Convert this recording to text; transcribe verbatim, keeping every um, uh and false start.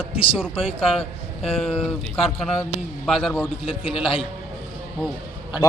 बत्तीसशे रुपये का कारखाना बाजारभाव डिक्लेअर केलेला आहे. हो आणि.